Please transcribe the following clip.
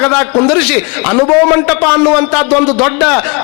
ಕುಂದರಿಸಿ ಅನುಭವ ಮಂಟಪ ಅನ್ನುವಂಥದ್ದೊಂದು ದೊಡ್ಡ.